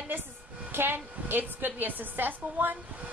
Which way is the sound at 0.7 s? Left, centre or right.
Right.